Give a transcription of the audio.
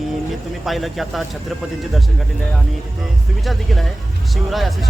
तुम्ही पाहिलं की आता छत्रपतींचे दर्शन घडलेले आहे आणि तिथे सुविचार देखील आहे, शिवराय असे.